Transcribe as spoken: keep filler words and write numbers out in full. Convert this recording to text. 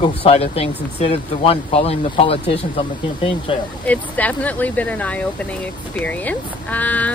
Side of things instead of the one following the politicians on the campaign trail. It's definitely been an eye-opening experience. Um,